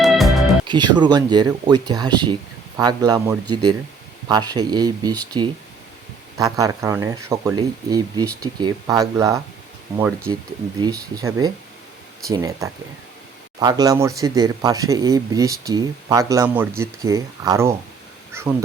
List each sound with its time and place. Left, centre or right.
0.0 s music: centre
0.7 s speech: centre
6.3 s speech: centre
10.0 s speech: centre
10.8 s speech: centre
18.3 s a sound: centre